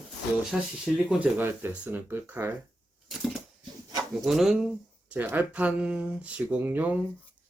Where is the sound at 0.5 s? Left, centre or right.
Centre.